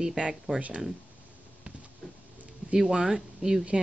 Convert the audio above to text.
Seatbag portion. If you want, you can